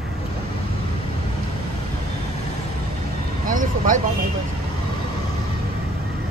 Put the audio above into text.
भाई भाई भाई।